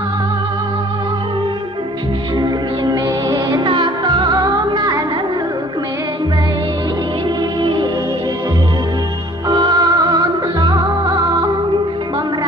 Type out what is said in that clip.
គ្មានមេតាសូមណែនៅក្មេងវ័យអូនស្លងបំ